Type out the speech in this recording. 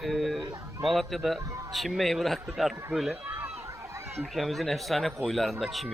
Malatya'da çimmeyi bıraktık artık böyle ülkemizin efsane koylarında çimiyoruz.